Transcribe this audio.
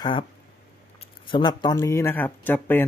ครับ สำหรับตอนนี้นะครับจะเป็น